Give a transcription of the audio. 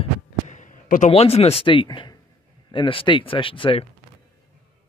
But the ones in the States, I should say.